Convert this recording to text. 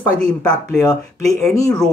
By the impact player play any role?